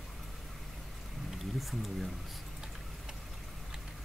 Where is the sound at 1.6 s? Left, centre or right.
Centre.